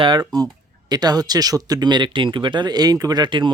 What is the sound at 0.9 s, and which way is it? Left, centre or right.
Speech, right.